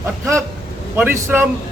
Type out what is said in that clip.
અથક પરિશ્રમ.